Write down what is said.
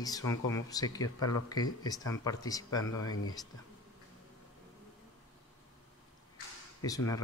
Son como obsequios para los que están participando en esta. Es una.